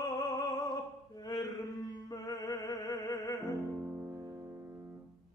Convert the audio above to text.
Per me.